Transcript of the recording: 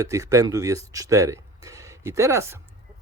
Tych pędów jest 4. I teraz